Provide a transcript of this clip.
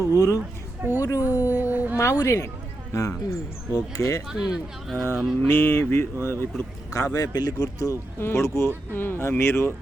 ఊరు? ఊరు మా ఊరేనండి. ఓకే. మీ ఇప్పుడు కాబోయే పెళ్లి గుర్తు కొడుకు, మీరు.